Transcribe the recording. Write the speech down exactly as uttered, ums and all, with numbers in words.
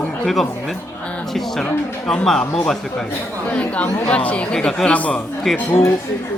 긁어 먹는 응. 치즈처럼. 엄마 안 먹어봤을 거야, 이거. 그러니까 안 먹어봤지. 어, 그러니까 그걸 한번 그게 도.